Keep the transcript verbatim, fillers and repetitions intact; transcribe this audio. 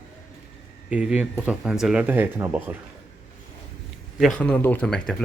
Evin otaq pəncərələri də həyətinə baxır. Yaxınlığında orta məktəblər.